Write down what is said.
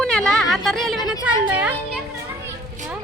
पुण्याला आता रेल्वेनं चाललोय हा.